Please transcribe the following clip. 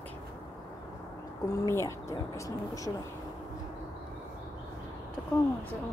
Kun miettii oikeasti niinku syvä. Mutta kauan se on.